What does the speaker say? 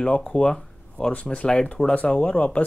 Lock हुआ और उसमें स्लाइड थोड़ा सा हुआ और वापस।